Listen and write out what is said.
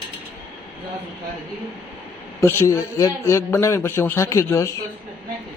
ઝાઝું થાય દીધું. પછી એક એક બનાવીને પછી હું શાખી જોઈશ. નાખી.